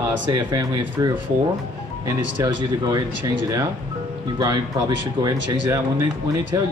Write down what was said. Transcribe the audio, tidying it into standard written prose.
Say a family of 3 or 4, and it tells you to go ahead and change it out. You probably should go ahead and change it out when they tell you.